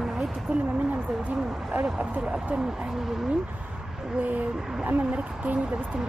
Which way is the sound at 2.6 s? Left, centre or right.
Centre.